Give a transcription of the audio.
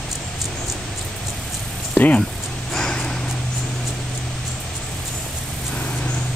Damn.